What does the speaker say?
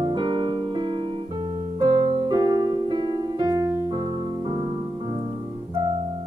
(no speech)